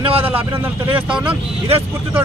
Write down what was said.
ధన్యవాదాలు, అభినందనలు తెలియజేస్తా ఉన్నాం. ఇదే స్ఫూర్తితో.